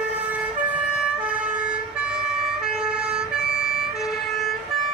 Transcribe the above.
(no speech)